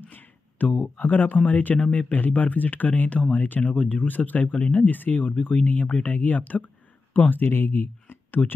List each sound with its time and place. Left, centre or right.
0.0 s a sound: left
0.9 s speech: left
2.1 s speech: left